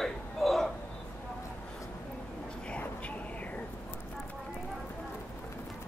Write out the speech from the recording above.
Yeah, cheater.